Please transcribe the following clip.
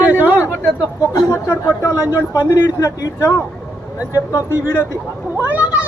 కుక్కను కొట్టాడు కొట్టాం, లంజోని పందిని ఈడ్చినట్టు ఈడ్చాం అని చెప్తాం. తీ వీడియో తీ.